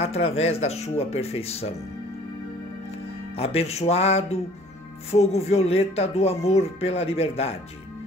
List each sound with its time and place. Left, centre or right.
0.0 s speech: left
3.3 s speech: left